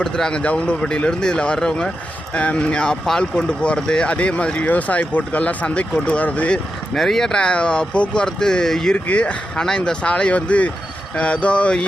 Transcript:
பயன்படுத்துகிறாங்க. ஜவுண்டப்பட்டியிலேருந்து இதில் வர்றவங்க பால் கொண்டு போகிறது, அதே மாதிரி விவசாய பொருட்கள்லாம் சந்தைக்கு கொண்டு வர்றது, நிறைய போக்குவரத்து இருக்குது. ஆனால் இந்த சாலை வந்து ஏதோ.